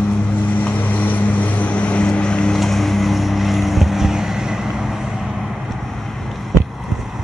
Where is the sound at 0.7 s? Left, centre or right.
Left.